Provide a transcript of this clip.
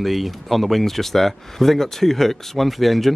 On the wings just there. We've then got two hooks, one for the engine.